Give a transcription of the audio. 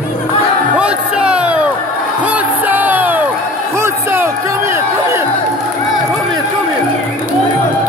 Goed zo! Goed zo! Goed zo! Kom hier, kom hier! Kom hier, kom hier!